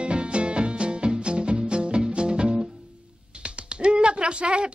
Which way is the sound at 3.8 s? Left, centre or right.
Right.